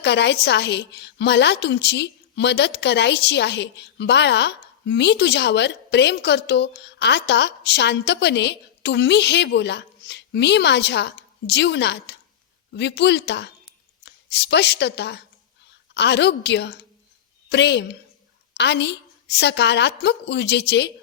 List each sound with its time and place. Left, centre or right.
0.0 s a woman's voice: left